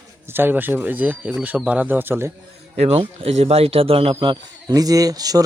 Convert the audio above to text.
চারিপাশে এই যে এগুলো সব ভাড়া দেওয়া চলে। এবং এই যে বাড়িটা ধরেন আপনার নিজস্ব।